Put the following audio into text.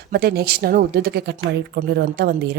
ಮತ್ತು ನೆಕ್ಸ್ಟ್ ನಾನು ಉದ್ದುದ್ದಕ್ಕೆ ಕಟ್ ಮಾಡಿ ಇಟ್ಕೊಂಡಿರುವಂಥ ಒಂದು